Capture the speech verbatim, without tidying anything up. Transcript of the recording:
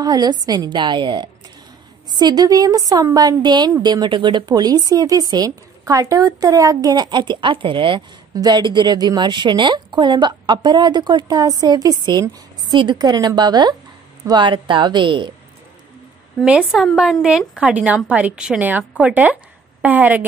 පහළොස් වැනිදාය. සිදුවීම සම්බන්ධයෙන් දෙමටගොඩ පොලිසිය විසින් කට උත්තරයක් ගෙන ඇති අතර වැඩිදුර විමර්ශන කොළඹ අපරාධ කොට්ටාසය විසින් සිදු කරන බව වාර්තා වේ. මේ සම්බන්ධයෙන් කඩිනම් පරීක්ෂණයක් කොට පැහැර.